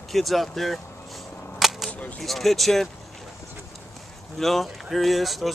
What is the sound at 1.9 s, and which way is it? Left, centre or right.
Cap gun, left.